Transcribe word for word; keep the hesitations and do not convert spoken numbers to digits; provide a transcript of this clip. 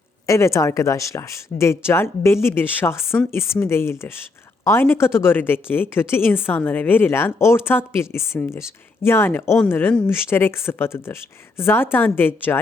Evet arkadaşlar, Deccal belli bir şahsın ismi değildir. Aynı kategorideki kötü insanlara verilen ortak bir isimdir. Yani onların müşterek sıfatıdır. Zaten Deccal